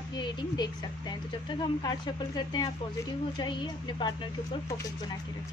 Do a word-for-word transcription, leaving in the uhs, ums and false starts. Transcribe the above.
ये रीडिंग देख सकते हैं। तो जब तक हम कार्ड शफल करते हैं आप पॉजिटिव हो जाइए, अपने पार्टनर के ऊपर फोकस बना के रखिए।